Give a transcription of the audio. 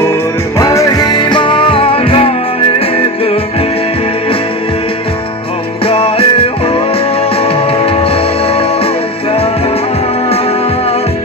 महिमा गाए ज़मीन, हम गाए होशाना।